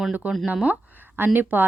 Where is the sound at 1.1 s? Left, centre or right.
Right.